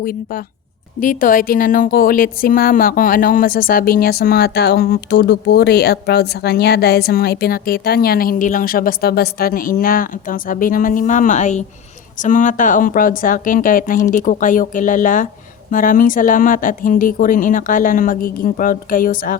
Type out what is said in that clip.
Pa. Dito ay tinanong ko ulit si Mama kung ano ang masasabi niya sa mga taong todo puri at proud sa kanya dahil sa mga ipinakita niya na hindi lang siya basta-basta na ina. At ang sabi naman ni Mama ay, sa mga taong proud sa akin kahit na hindi ko kayo kilala, maraming salamat at hindi ko rin inakala na magiging proud kayo sa akin.